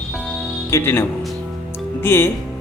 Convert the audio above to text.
কেটে নেব। দিয়ে।